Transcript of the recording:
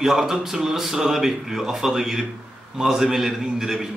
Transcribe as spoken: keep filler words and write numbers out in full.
Yardım tırları sırada bekliyor AFAD'a girip malzemelerini indirebilmek.